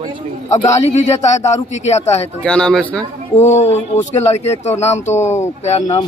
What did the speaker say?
अब गाली भी देता है, दारू पी के आता है। तो क्या नाम है इसका? वो उसके लड़के तो नाम तो क्या नाम।